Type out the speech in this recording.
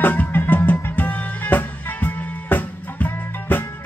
(no speech)